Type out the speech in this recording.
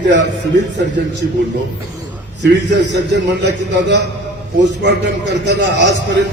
त्या सिव्हिल सर्जनशी बोललो. Civil surgeon म्हणला की दादा, पोस्टमॉर्टम करताना आजपर्यंत.